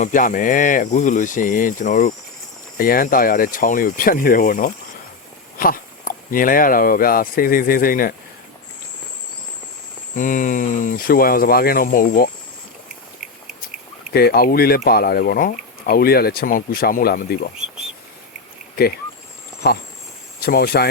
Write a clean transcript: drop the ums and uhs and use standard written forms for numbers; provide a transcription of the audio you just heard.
ပြမယ်အခုဆိုလို့ရှိရင်ကျွန်တော်တို့အရန်တာရတဲ့ချောင်းလေးကိုဖြတ်နေတယ်ပေါ့နော်ဟာမြင်လိုက်ရတာတော့ဗျာစိမ့်စိမ့်စိမ့်စိမ့်နဲ့ရွှေဝါရောင်စပားကင်းတော့မဟုတ်ဘူးပေါ့။ကဲအာဘူးလေးလည်းပါလာတယ်ပေါ့နော်အာဘူးလေးကလည်းချင်မောင်ကူရှာမို့လားမသိပါဘူး။ကဲဟာချင်မောင်ရှာ။